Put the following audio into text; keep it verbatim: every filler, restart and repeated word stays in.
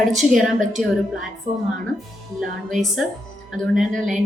പഠിച്ചു കയറാൻ പറ്റിയ ഒരു പ്ലാറ്റ്ഫോമാണ് ലേൺ വൈസ്. അതുകൊണ്ട് തന്നെ ലേൺ.